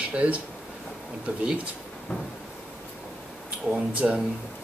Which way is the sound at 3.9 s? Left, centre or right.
Right.